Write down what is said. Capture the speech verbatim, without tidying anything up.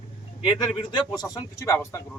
এদের বিরুদ্ধে প্রশাসন কিছু ব্যবস্থা গ্রহণ।